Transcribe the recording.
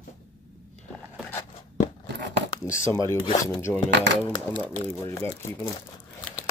Somebody will get some enjoyment out of them. I'm not really worried about keeping them.